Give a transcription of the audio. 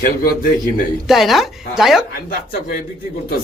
খেয়াল করে দেখি নাই। তাই না? যাই হোক, আমি বাচ্চা করে বিক্রি করতেছি।